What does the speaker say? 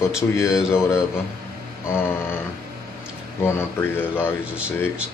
For 2 years or whatever. Going on 3 years, August the 6th.